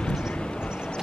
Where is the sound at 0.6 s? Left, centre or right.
Left.